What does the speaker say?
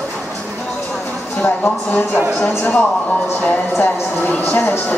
100公尺转身之后，目前暂时领先的是。